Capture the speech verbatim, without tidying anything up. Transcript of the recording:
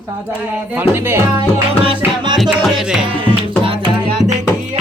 ফল নেবে? ফল নেবে? সাজায়া।